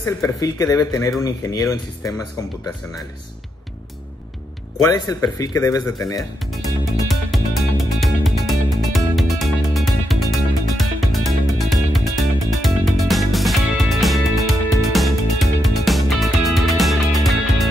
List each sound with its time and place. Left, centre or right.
0.0 s speech: centre
4.8 s speech: centre
7.1 s music: centre